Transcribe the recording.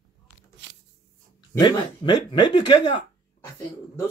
Maybe Kenya. I think those.